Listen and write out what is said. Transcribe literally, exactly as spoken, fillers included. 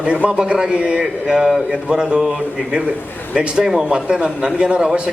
ನಿರ್ಮಾಪಕರಾಗಿ ಎದ್ದು ಬರೋದು ಈಗ ನಿರ್ ನೆಕ್ಸ್ಟ್ ಟೈಮ್ ಮತ್ತೆ ನನ್ ನನ್ಗೇನಾದ್ರು ಅವಶ್ಯಕತೆ.